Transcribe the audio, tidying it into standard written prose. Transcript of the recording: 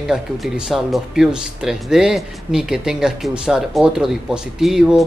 Tengas que utilizar los Pulse 3D, ni que tengas que usar otro dispositivo.